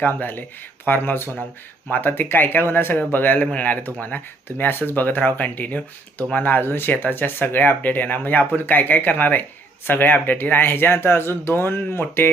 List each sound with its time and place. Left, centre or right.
0.0 s speech: left